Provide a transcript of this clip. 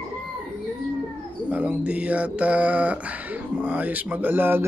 Parang di yata maayos mag-alaga.